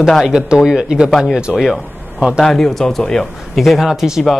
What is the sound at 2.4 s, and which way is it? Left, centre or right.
Speech, centre.